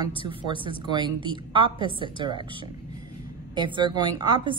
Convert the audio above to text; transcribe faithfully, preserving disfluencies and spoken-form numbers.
To forces going the opposite direction. If they're going opposite